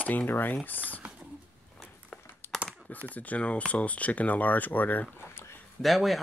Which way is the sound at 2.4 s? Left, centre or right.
Left.